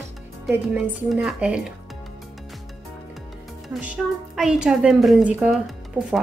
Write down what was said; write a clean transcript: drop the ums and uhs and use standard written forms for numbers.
de dimensiunea L. Așa, aici avem brânzică pufoasă.